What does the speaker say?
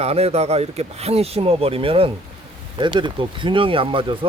안에다가 이렇게 많이 심어 버리면은 애들이 그 균형이 안 맞아서.